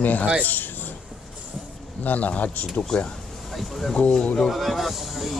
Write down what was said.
8、7、8どこや。5、6。